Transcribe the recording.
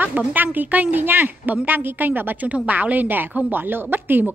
Bấm đăng ký kênh đi nha. Bấm đăng ký kênh và bật chuông thông báo lên để không bỏ lỡ bất kỳ một.